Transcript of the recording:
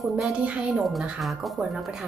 คุณแม่ที่ให้นมนะคะ ก็ควรรับประทาน